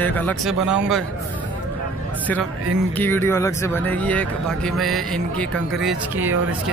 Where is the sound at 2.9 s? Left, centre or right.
Centre.